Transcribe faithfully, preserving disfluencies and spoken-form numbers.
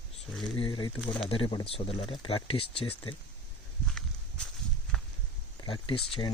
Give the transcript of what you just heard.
So ఏ రైతు కూడా అధైర్యపడదు సోదరులారా, ప్రాక్టీస్ చేస్తే, ప్రాక్టీస్ చేయండి.